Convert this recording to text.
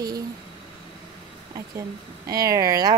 I can, there, that